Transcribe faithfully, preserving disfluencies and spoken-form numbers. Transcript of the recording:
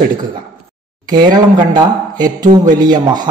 എടുക്കുക. കേരളം കണ്ട ഏറ്റവും വലിയ മഹാ.